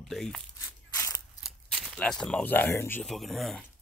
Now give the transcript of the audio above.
Update. Last time I was out here and shit fucking around.